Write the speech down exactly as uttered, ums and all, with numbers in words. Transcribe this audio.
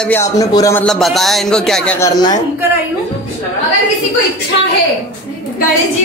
अभी आपने पूरा मतलब बताया इनको क्या क्या करना है। घूमकर आई हूँ। अगर किसी को इच्छा है गणेश जी।